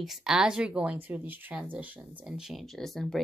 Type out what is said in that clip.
As you're going through these transitions and changes and breaks.